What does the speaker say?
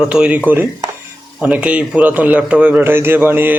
তৈরি করি। অনেকেই পুরাতন ল্যাপটপের ব্যাটারি দিয়ে বানিয়ে।